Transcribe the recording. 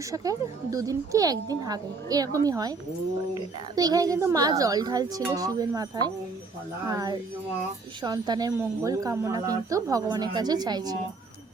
বৈশাখের দুদিন কি একদিন আগে এরকমই হয়। তো এখানে কিন্তু মা জল ঢালছিল শিবের মাথায়, আর সন্তানের মঙ্গল কামনা কিন্তু ভগবানের কাছে চাইছিল।